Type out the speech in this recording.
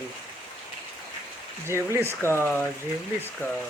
जेवलीस का? जेवलीस का?